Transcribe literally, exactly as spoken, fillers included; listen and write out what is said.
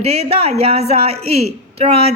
ဒေသရာဇာဤတရာ။